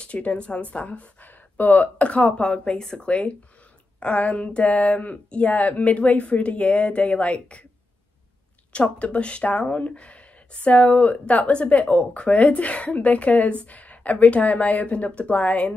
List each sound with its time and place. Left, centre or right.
0.0 s speech: left
8.7 s speech: left